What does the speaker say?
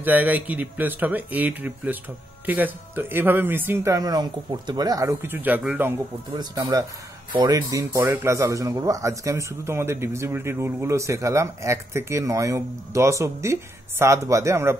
জায়গায় কি রিপ্লেসড হবে? 8 রিপ্লেসড হবে, ঠিক আছে। তো এভাবে মিসিং টার্মের অঙ্ক পড়তে পারে, আরও কিছু জাগলড অঙ্ক পড়তে পারে, সেটা আমরা পরের দিন পরের ক্লাস আলোচনা করবো। আজকে আমি শুধু তোমাদের ডিভিজিবিলিটি রুলগুলো শেখালাম 1 থেকে 9 10 অবধি, 7 বাদে আমরা।